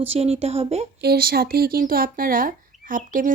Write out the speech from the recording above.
কুচিয়ে নিতে হবে। এর সাথেই কিন্তু আপনারা হাফ টেবিল